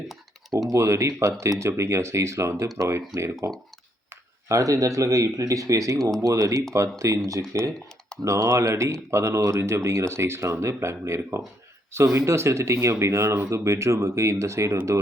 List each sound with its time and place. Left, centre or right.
0.7 s speech: right
13.5 s speech: right